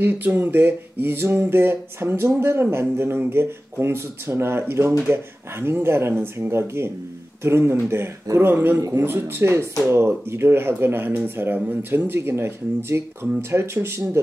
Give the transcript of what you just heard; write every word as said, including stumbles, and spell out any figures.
일중대, 이중대, 삼중대를 만드는 게 공수처나 이런 게 아닌가라는 생각이 음. 들었는데, 그러면 공수처에서 일을 하거나 하는 사람은 전직이나 현직 검찰 출신들.